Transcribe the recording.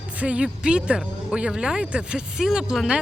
Це Юпітер. Уявляєте, це ціла планета.